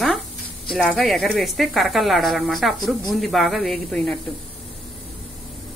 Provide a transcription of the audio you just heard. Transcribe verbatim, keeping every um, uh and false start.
ఇలాగా ఎగరవేస్తే కరకల్లాడాలన్నమాట. అప్పుడు బూందీ బాగా వేగిపోయినట్టు.